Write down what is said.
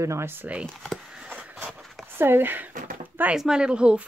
nicely. So that is my little haul.